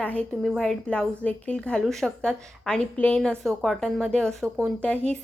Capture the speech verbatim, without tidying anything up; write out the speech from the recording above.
आहे. तुम्ही white blouse देखील घालू शकतात आणि प्लेन असो, कॉटनमध्ये असो, कोणत्याही.